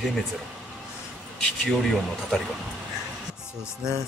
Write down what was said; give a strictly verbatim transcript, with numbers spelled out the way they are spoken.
ゲメゼロ。キキオリオンのたたりか。そうですね。